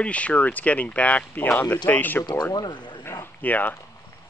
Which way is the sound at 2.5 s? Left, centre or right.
Left.